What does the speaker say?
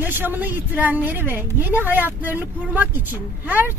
Yaşamını yitirenleri ve yeni hayatlarını kurmak için her